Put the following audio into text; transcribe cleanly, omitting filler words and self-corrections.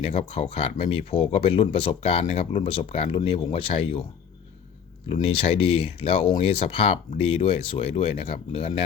นะครับเข่าขาดไม่มีโพก็เป็นรุ่นประสบการณ์นะครับ รุ่นประสบการณ์รุ่นนี้ผมก็ใช้อยู่ รุ่นนี้ใช้ดี แล้วองค์นี้สภาพดีด้วยสวยด้วยนะครับ เนื้อแน่น